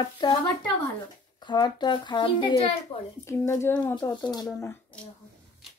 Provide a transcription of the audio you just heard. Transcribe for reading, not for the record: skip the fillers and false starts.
খাবারটা ভালো, খাবারটা খারাপ দিয়ে কিন্ডার জয়ের মতো অত ভালো না।